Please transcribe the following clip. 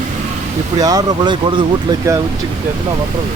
இப்படி ஆடுற பிள்ளைய கொண்டு வீட்டில் வச்சுக்கிட்டு என்ன பண்ணுறது?